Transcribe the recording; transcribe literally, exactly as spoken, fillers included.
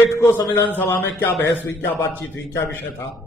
को संविधान सभा में क्या बहस हुई, क्या बातचीत हुई, क्या विषय था।